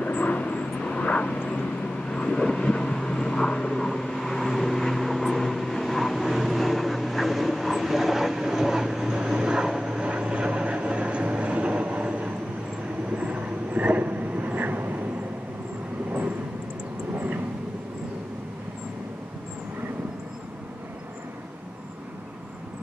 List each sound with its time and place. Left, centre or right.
0.0 s vehicle: left; by 15.0 s right
17.1 s vehicle: right